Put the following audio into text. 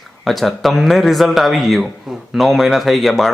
અચ્છા, તમને રિઝલ્ટ આવી ગયું, 9 મહિના થઈ ગયા, બાળક.